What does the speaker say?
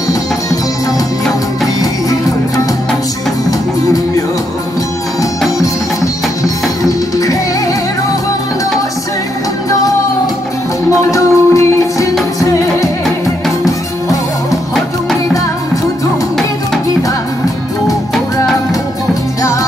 용기를 주며 괴로움도 슬픔도 모두 잊은 채 어둥기당 두둥기둥기당 놀아보자.